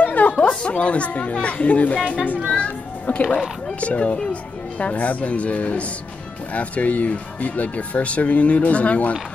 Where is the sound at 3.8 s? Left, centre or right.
Left.